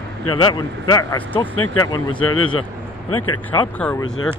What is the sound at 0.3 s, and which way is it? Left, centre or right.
Speech, centre.